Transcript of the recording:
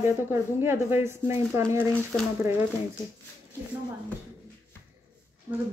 गया तो कर दूंगी, अदरवाइज नहीं, पानी अरेंज करना पड़ेगा कहीं से। कितना पानी चाहिए? मतलब।